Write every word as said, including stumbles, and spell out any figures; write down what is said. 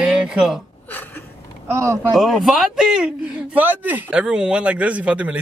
Pendejo. Oh, Fati. Oh, Fati! Fati! Everyone went like this y Fati me le.